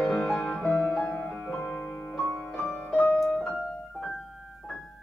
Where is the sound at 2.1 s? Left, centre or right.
Centre.